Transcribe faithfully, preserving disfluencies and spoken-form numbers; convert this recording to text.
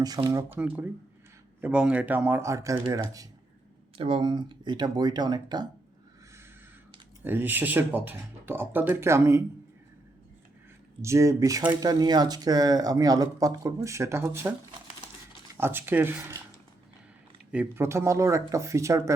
সংরক্ষণ করি এবং এটা আমার আর্কাইভে রাখি এবং এইটা বইটা অনেকটা এই শেষের পথে। তো আপনাদেরকে আমি যে বিষয়টা নিয়ে আজকে আমি আলোকপাত করব সেটা হচ্ছে আজকের এই প্রথম আলোর একটা ফিচার।